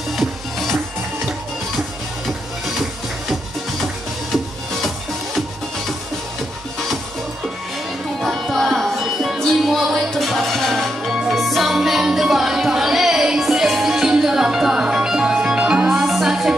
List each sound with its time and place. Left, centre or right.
0.1 s music: centre
8.2 s music: centre